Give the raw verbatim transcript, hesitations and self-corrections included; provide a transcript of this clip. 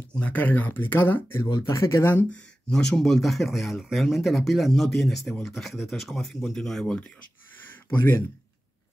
Una carga aplicada, el voltaje que dan no es un voltaje real. Realmente la pila no tiene este voltaje de tres coma cincuenta y nueve voltios. Pues bien,